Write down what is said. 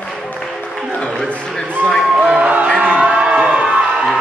No, it's like any growth.